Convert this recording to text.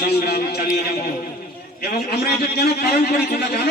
সংগ্রাম চালিয়ে যাব। এবং আমরা এটা কেন পালন করি তোমরা জানো?